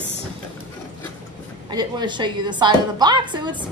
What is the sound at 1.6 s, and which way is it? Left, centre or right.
A woman's voice, centre.